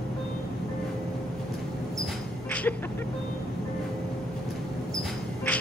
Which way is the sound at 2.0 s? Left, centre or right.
Centre.